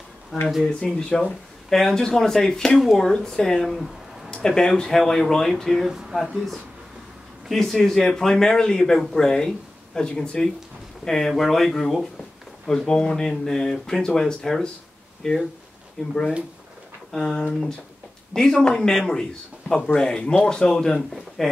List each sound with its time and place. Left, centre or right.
0.3 s speech: centre
0.7 s speech: centre
4.3 s speech: centre
5.9 s speech: centre
6.3 s speech: centre
17.2 s speech: centre